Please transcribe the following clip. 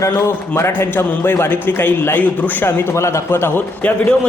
मित्रांनो, मराठ्यांच्या मुंबई वारीतली काही लाईव्ह दृश्य आम्ही तुम्हाला दाखवत आहोत. या व्हिडिओ.